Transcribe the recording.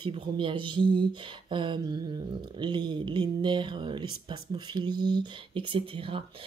Fibromyalgie, les nerfs, les spasmophilies, etc.